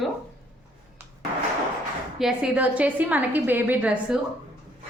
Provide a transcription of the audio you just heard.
Yes, ఇది వచ్చేసి మనకి బేబీ డ్రెస్సు.